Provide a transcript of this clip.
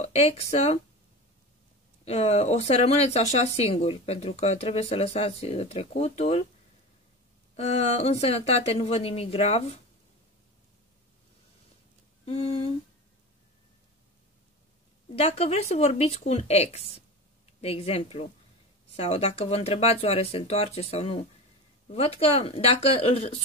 Exă, o să rămâneți așa singuri, pentru că trebuie să lăsați trecutul. În sănătate nu văd nimic grav. Dacă vreți să vorbiți cu un ex, de exemplu, sau dacă vă întrebați oare se întoarce sau nu, văd că dacă îl